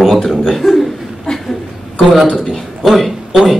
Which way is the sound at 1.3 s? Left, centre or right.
Left.